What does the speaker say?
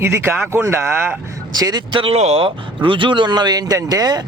ఇది కాకుండా చరిత్రలో రుజువులు ఉన్నవి ఏంటంటే,